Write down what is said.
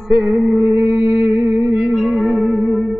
Seni.